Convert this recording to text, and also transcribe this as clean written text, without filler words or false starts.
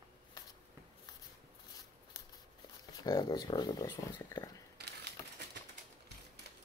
Yeah, those were the best ones I got.